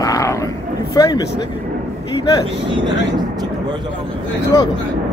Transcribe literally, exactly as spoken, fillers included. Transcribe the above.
You famous, nigga. E Ness. E Ness. Took the words out of my mouth. Welcome.